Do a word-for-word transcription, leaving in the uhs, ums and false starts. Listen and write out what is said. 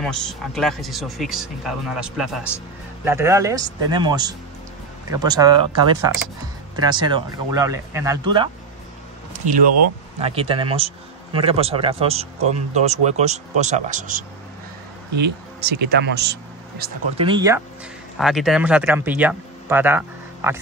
Tenemos anclajes ISOFIX en cada una de las plazas laterales. Tenemos reposabezas trasero regulable en altura y luego aquí tenemos un reposabrazos con dos huecos posavasos. Y si quitamos esta cortinilla, aquí tenemos la trampilla para